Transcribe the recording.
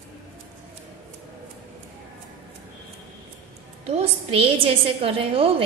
तो स्प्रे जैसे कर रहे हो।